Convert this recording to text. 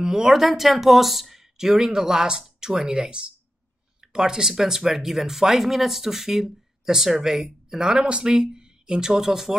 More than 10 posts during the last 20 days. Participants were given 5 minutes to fill the survey anonymously. In total,